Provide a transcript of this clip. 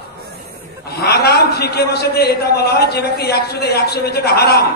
হারাম ফিকে ভাষাতে এটা বলা হয় যে ব্যক্তি 100-তে 100 বেচে এটা হারাম।